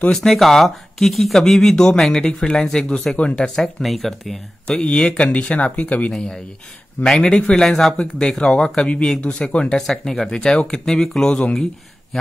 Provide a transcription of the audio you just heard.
तो इसने कहा कि कभी भी दो magnetic field lines एक दूसरे को इंटरसेक्ट नहीं करती हैं, तो ये कंडीशन आपकी कभी नहीं आएगी। Magnetic field lines आपको देख रहा होगा कभी भी एक दूसरे को इंटरसेक्ट नहीं करती, चाहे वो कितने भी क्लोज होंगी।